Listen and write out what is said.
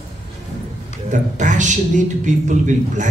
The passionate people will